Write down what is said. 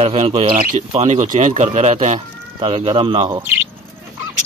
सिर्फ इनको जो है ना पानी को चेंज करते रहते हैं ताकि गर्म ना हो।